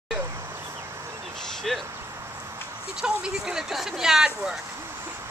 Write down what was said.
Didn't do shit. He told me he's gonna do some yard work.